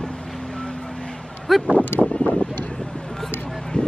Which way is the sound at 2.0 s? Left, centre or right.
Left.